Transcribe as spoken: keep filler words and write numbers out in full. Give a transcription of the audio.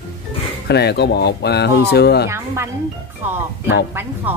Cái này là có bột à, hương xưa. Chấm bánh khọt, làm bánh khọt.